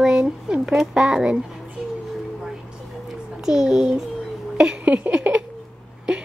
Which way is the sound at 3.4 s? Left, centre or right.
Centre.